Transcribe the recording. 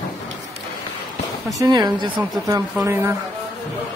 Właśnie nie wiem, gdzie są te trampoliny.